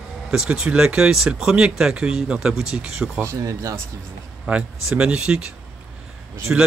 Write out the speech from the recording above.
Parce que tu l'accueilles, c'est le premier que tu as accueilli dans ta boutique, je crois. J'aimais bien ce qu'il faisait. Ouais, c'est magnifique. Tu l'as